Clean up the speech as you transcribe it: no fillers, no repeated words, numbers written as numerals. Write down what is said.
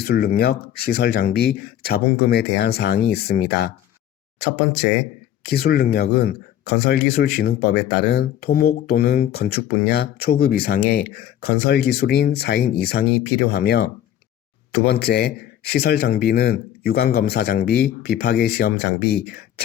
기술 능력, 시설 장비, 자본금에 대한 사항이 있습니다. 첫 번째, 기술 능력은 건설기술진흥법에 따른 토목 또는 건축 분야 초급 이상의 건설기술인 4인 이상이 필요하며, 두 번째, 시설 장비는 유관검사 장비, 비파괴 시험 장비,